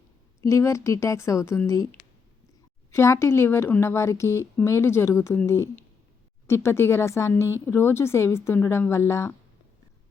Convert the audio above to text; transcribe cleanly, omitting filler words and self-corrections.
Liver detox అవుతుంది. Fatty liver ఉన్నవారికి మేలు జరుగుతుంది. తిప్పతీగ రసాన్ని రోజు సేవిస్తుండడం వల్ల.